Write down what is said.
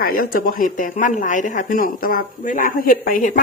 เยาจะบ่ให้แตกมันหลายเด้อค่ะพี่น้อง แต่ว่าเวลาเฮาเฮ็ดไปเฮ็ดมา